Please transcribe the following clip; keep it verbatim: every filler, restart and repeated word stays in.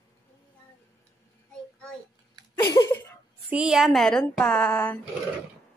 Siya, meron pa.